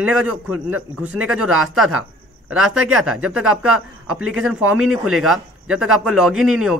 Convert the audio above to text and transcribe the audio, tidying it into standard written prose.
घुसने का जो रास्ता था, रास्ता क्या था, जब तक आपका एप्लीकेशन फॉर्म ही नहीं खुलेगा, जब तक आपका लॉगिन ही नहीं होगा।